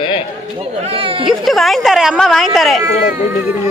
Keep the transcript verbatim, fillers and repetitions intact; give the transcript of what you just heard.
Gift வாங்கி தரேன், அம்மா வாங்கி தரேன்.